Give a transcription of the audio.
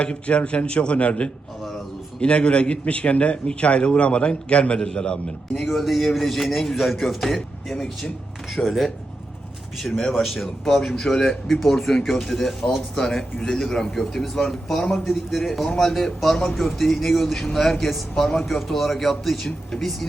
Takipçilerim seni çok önerdi. Allah razı olsun. İnegöl'e gitmişken de Mikail'e uğramadan gelme dediler abim benim. İnegöl'de yiyebileceğin en güzel köfteyi yemek için şöyle pişirmeye başlayalım. Abicim şöyle bir porsiyon köftede 6 tane 150 gram köftemiz var. Parmak dedikleri normalde parmak köfteyi İnegöl dışında herkes parmak köfte olarak yaptığı için biz